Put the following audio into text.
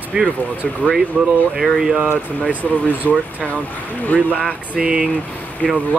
It's beautiful. It's a great little area. It's a nice little resort town, relaxing. You know,